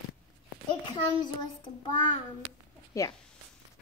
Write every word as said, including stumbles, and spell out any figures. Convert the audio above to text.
It comes with the bomb. Yeah.